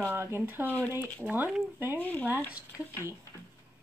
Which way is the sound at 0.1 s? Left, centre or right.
Right.